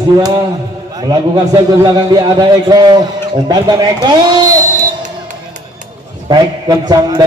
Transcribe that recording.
Jiwa melakukan serve ke belakang, dia ada Eko, umpankan Eko, spike kencang.